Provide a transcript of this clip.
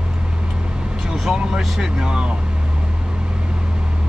Tiozão no Mercedão.